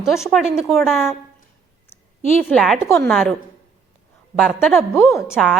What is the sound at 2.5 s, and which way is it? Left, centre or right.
Speech, centre.